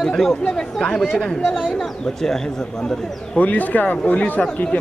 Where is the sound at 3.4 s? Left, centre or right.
Left.